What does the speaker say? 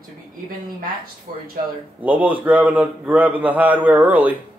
To be evenly matched for each other. Lobo's grabbing the hardware early.